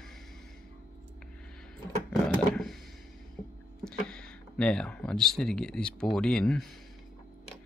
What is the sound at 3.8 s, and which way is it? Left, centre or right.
Speech, centre.